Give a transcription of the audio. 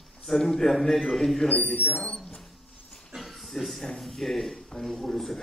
Ça nous permet de réduire les écarts. C'est ce qu'indiquait à nouveau le secrétaire.